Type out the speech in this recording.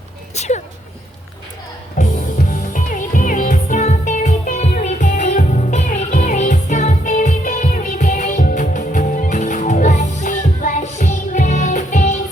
Berry, berry, strawberry, berry, berry, berry, berry, strawberry, berry, berry. Blushing, blushing, red face.